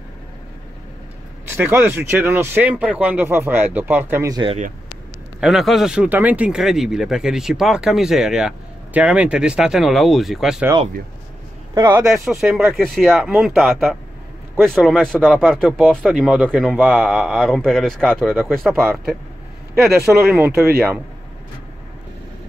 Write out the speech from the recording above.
Queste cose succedono sempre quando fa freddo, porca miseria. È una cosa assolutamente incredibile, perché dici porca miseria, chiaramente d'estate non la usi, questo è ovvio. Però adesso sembra che sia montata. Questo l'ho messo dalla parte opposta, di modo che non va a rompere le scatole da questa parte. E adesso lo rimonto e vediamo.